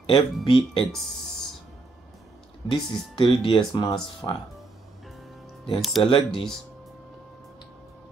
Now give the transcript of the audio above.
FBX. This is 3ds Max file. Then select this.